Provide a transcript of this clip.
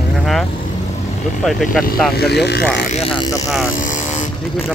นะฮะ รถไฟไปกันตังจะเลี้ยวขวาเนี่ยฮะสะพาน นี่คือสะ